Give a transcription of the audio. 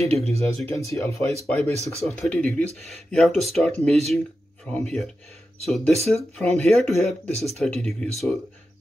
Degrees. As you can see, alpha is pi by 6 or 30 degrees. You have to start measuring from here. So this is from here to here, this is 30 degrees. So